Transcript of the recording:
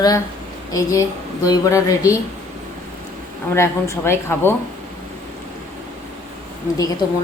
এই যে দই বড়া রেডি, আমরা এখন সবাই খাবো। দেখে তো মনে।